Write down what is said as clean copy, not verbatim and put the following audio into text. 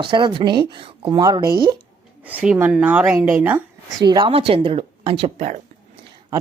దశరథుని కుమారుడై శ్రీమన్నారాయణుడైన శ్రీరామచంద్రుడు అని చెప్పాడు.